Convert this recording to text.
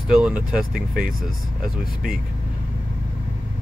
Still in the testing phases as we speak.